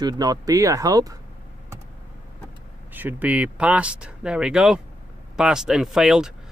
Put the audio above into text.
Should not be, I hope. Should be passed. There we go. Passed and failed.